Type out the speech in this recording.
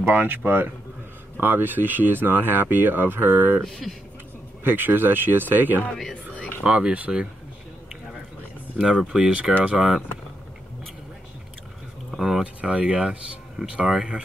Bunch, but obviously she is not happy of her pictures that she has taken. Obviously. Obviously. Never pleased. Never pleased, girls aren't. I don't know what to tell you guys. I'm sorry.